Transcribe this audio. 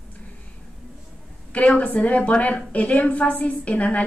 Creo que se debe poner el énfasis en analizar.